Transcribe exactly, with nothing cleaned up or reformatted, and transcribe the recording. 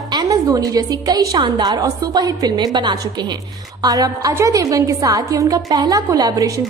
M S Dhoni जैसी कई शानदार और सुपरहिट फिल्में बना चुके हैं और अब अजय देवगन के साथ ये उनका पहला कोलैबोरेशन।